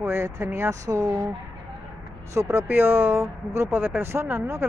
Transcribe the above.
Pues tenía su propio grupo de personas, ¿no?, que